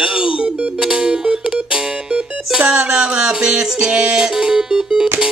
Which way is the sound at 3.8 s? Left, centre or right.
Right.